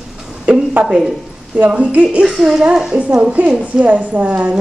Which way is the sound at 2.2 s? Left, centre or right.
Centre.